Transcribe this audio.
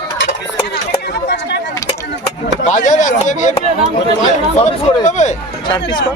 বাজারে আছে। 4 পিস।